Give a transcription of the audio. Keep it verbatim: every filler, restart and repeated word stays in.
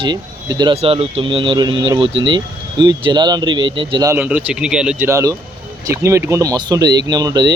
పెద్ద రసాలు తొమ్మిది వందలు ఎనిమిది వందలు పోతుంది. ఇవి జలాలు అంటారు, ఇవి అయితే జలాలు అంటారు. చట్నీకాయలు జలాలు చట్నీ పెట్టుకుంటే మస్తు ఉంటుంది, ఏక నెంబర్ ఉంటుంది.